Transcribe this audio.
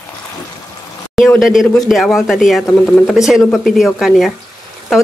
Ini udah direbus di awal tadi ya teman-teman, tapi saya lupa videokan ya. Tahu.